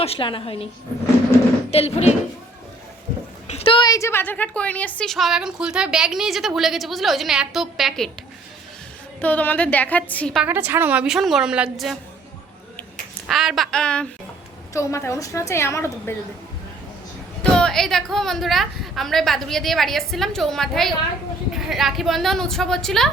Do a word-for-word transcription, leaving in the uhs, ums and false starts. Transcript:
মশলা আনা হয়নি, তেল ফুরি। তো এই যে বাজারঘাট করে নিয়ে এসেছি, সব এখন খুলতে হবে। ব্যাগ নিয়ে যেতে ভুলে গেছে বুঝলো, ওই জন্য এত প্যাকেট। তো তোমাদের দেখাচ্ছি। পাখাটা ছাড়ো মা, ভীষণ গরম লাগছে। আর চৌমাথায় অনুষ্ঠান হচ্ছে, আমারও তো বেজে দে। তো এই দেখো বন্ধুরা, আমরা বাদুড়িয়া দিয়ে বাড়ি এসেছিলাম। চৌমাথায় রাখি বন্ধন উৎসব হচ্ছিল।